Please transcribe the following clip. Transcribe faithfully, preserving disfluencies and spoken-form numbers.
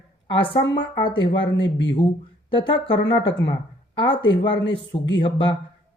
આસામમાં આ તહેવારને બિહુ તથા કર્ણાટકમાં આ તહેવારને સુગી હબ્બા.